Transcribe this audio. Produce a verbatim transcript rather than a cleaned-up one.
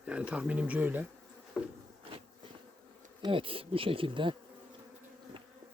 Yani tahminimce öyle. Evet, bu şekilde.